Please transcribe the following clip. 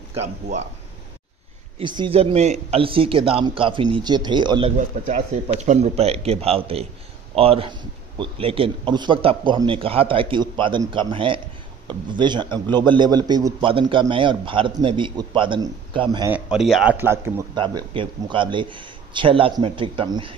कम हुआ। इस सीज़न में अलसी के दाम काफ़ी नीचे थे और लगभग 50 से 55 रुपए के भाव थे। और लेकिन और उस वक्त आपको हमने कहा था कि उत्पादन कम है, ग्लोबल लेवल पे भी उत्पादन कम है और भारत में भी उत्पादन कम है और ये 8 लाख के मुकाबले 6 लाख मीट्रिक टन।